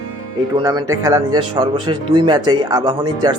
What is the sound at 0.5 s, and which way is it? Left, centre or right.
Speech, centre.